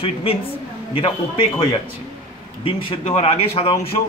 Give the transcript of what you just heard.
It means যেটা opaque হয়ে যাচ্ছে, ডিম সেদ্ধ হওয়ার আগে সাদা অংশ।